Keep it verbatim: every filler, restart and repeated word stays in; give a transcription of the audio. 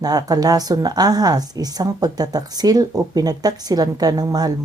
Nakakalason na ahas, isang pagtataksil o pinagtaksilan ka ng mahal mo.